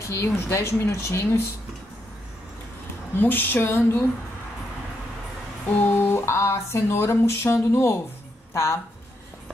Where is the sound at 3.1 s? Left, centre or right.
Left.